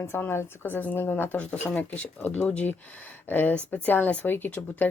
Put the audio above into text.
Ale tylko ze względu na to, że to są jakieś od ludzi specjalne słoiki czy butelki.